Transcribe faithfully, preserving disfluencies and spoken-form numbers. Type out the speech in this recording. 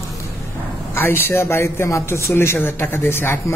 আইসা বাড়িতে মাত্র চল্লিশ হাজার টাকা দিয়েছে আট মাস।